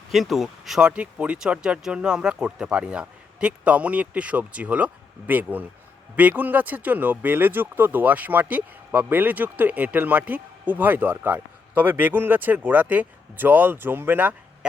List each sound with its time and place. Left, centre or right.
0.1 s speech: centre
0.8 s speech: centre